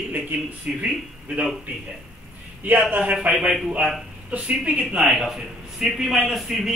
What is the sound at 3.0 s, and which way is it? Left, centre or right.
A man's voice, centre.